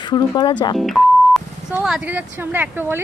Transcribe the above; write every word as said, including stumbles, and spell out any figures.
শুরু করা যাক। সো আজকে যাচ্ছি আমরা অ্যাক্রোপলিস।